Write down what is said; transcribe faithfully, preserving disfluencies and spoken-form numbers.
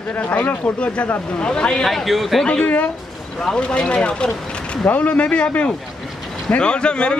Rahul photo अच्छा था आप दोनों। Thank you thank you. Rahul भाई मैं यहाँ पर, राहुल मैं भी यहाँ पे हूँ। राहुल सर मेरे।